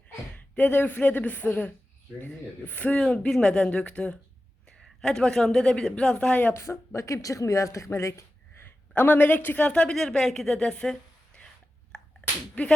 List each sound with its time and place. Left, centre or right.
0.3 s speech: left
3.0 s a man's voice: centre
6.5 s speech: left
7.9 s a sound: left
9.0 s speech: left
9.6 s speech: left
9.9 s a woman's voice: centre
11.9 s sneeze: centre
12.6 s speech: left